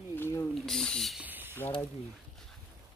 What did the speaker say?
ይኸው እንግዲህ ጋራጁ።